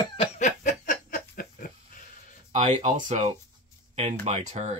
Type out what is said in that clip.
I also end my turn.